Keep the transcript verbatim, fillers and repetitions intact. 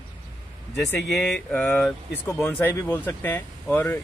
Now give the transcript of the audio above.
जैसे ये इसको बोनसाई भी बोल सकते हैं और।